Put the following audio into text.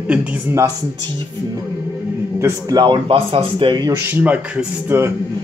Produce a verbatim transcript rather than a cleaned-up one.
In diesen nassen Tiefen des blauen Wassers der Ryoshima-Küste.